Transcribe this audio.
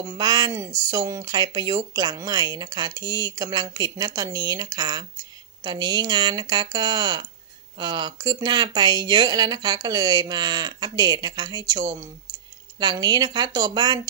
บ้านทรงไทยประยุกต์หลังใหม่นะคะ ที่กำลังผลิตณตอนนี้นะคะ ตอนนี้งานนะคะก็ คืบหน้าไปเยอะแล้วนะคะ ก็เลยมาอัปเดตนะคะให้ชม หลังนี้นะคะตัวบ้าน